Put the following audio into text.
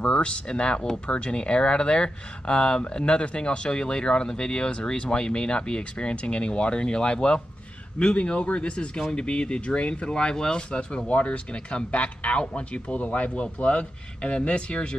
Reverse, and that will purge any air out of there. Another thing I'll show you later on in the video is the reason why you may not be experiencing any water in your Livewell. Moving over, this is going to be the drain for the Livewell, so that's where the water is going to come back out once you pull the Livewell plug. And then this here is your